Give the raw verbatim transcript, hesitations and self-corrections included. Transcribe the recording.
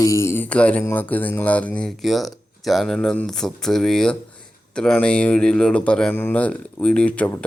ഈ കാര്യങ്ങളൊക്കെ നിങ്ങൾ അറിഞ്ഞിരിക്കുക. ചാനലൊന്ന് സബ്സ്ക്രൈബ് ചെയ്യുക. ഇത്രയാണ് ഈ വീഡിയോയിലൂടെ പറയാനുള്ളത്. വീഡിയോ ഇഷ്ടപ്പെട്ട.